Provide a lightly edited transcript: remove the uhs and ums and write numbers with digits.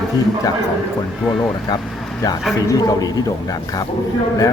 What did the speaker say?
ที่รู้จักของคนทั่วโลกนะครับ จากซีรีส์เกาหลีที่โด่งดังครับ และ